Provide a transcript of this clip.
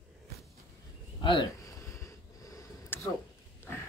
Hi there. So,